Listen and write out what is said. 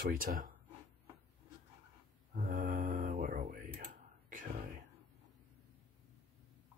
Tweeter. Where are we? Okay.